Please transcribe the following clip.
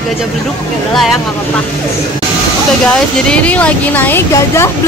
Gajah Beleduk, ya udahlah ya, nggak apa-apa. Oke guys, jadi ini lagi naik gajah.